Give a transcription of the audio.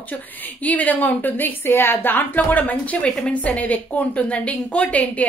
ఈ విధంగా ఉంటుంది. దాంట్లో కూడా మంచి విటమిన్స్ అనేది ఎక్కువ ఉంటుందండి. ఇంకోటి ఏంటి